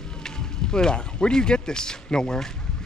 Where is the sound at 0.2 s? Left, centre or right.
Centre.